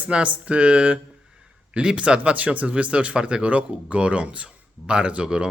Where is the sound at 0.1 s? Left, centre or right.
Right.